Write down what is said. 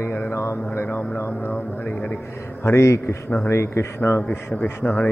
Hare Ram Hare Ram Ram Ram Hare Hare, Hare Krishna Hare Krishna Krishna Krishna Hare.